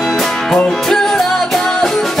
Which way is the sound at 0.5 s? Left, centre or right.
Centre.